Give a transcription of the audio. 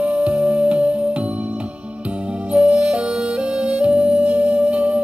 (no speech)